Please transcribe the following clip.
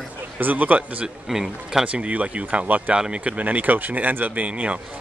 Does it look like, does it, I mean, kind of seem to you like you kind of lucked out? I mean, it could have been any coach, and it ends up being, you know,